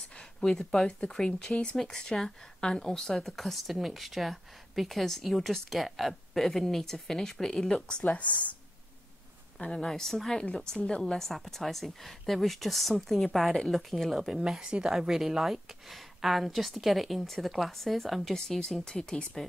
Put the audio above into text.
With both the cream cheese mixture and also the custard mixture, because you'll just get a bit of a neater finish, but it looks less, I don't know, somehow it looks a little less appetizing. There is just something about it looking a little bit messy that I really like. And just to get it into the glasses, I'm just using 2 teaspoons.